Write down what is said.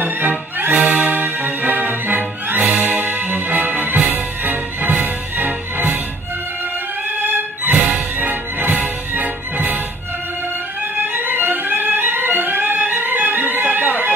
Più staccato.